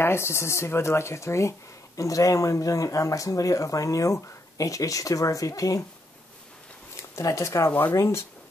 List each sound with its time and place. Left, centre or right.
0.0 s speech: left
7.0 s speech: left